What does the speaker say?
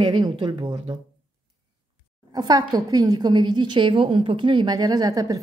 È venuto il bordo. Ho fatto quindi, come vi dicevo, un pochino di maglia rasata per